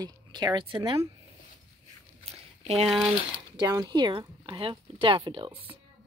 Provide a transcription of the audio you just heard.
Carrots in them. And down here, I have daffodils.